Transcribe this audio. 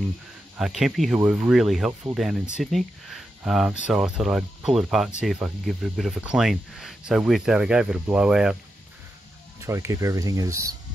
Kemppi, who were really helpful down in Sydney. So I thought I'd pull it apart and see if I could give it a bit of a clean. So with that, I gave it a blowout, try to keep everything as